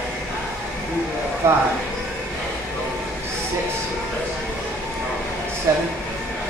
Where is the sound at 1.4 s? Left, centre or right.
Right.